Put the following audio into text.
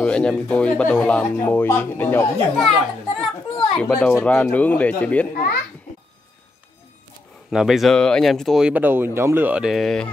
Anh em chúng tôi bắt đầu làm mồi để nhậu. Thì bắt đầu ra nướng để chế biến. Là bây giờ anh em chúng tôi bắt đầu nhóm lửa để.